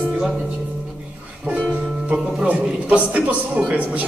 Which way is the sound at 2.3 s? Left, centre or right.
Centre.